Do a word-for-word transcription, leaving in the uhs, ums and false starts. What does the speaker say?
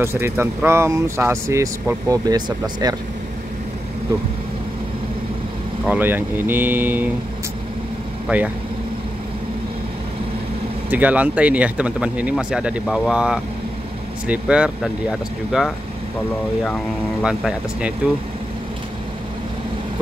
Seri Tentrem sasis Volvo B sebelas R. Tuh. Kalau yang ini apa ya? Tiga lantai ini ya teman-teman. Ini masih ada di bawah sleeper dan di atas juga. Kalau yang lantai atasnya itu.